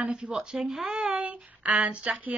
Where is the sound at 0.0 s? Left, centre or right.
Right.